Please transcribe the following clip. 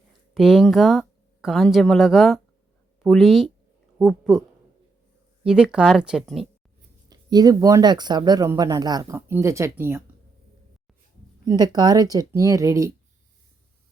தேங்காய், காஞ்ச மிளகா, புளி, உப்பு. இது கார சட்னி. இது போண்டாக்கு சாப்பிட ரொம்ப நல்லாயிருக்கும் இந்த சட்னியும். இந்த கார சட்னியும் ரெடி.